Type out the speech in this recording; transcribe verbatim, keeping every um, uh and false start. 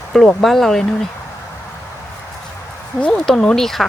ปลวกบ้านเราเลยนู่นนี่ โอ้ตรงนู้นดีค่ะ